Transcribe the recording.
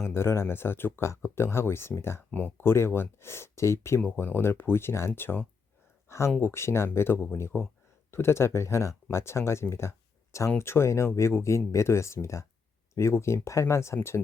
늘어나면서 주가 급등하고 있습니다. 뭐 거래원, JP모건 오늘 보이지는 않죠. 한국신한 매도 부분이고 투자자별 현황 마찬가지입니다. 장초에는 외국인 매도였습니다. 외국인 83,000.